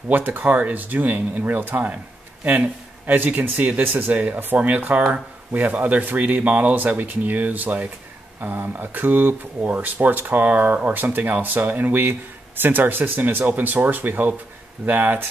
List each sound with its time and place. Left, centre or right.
0.1 s speech: right